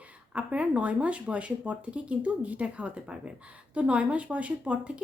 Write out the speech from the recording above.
আপনারা 9 মাস বয়সের পর থেকে কিন্তু ঘিটা খাওয়াতে পারবেন। তো 9 মাস বয়সের পর থেকে।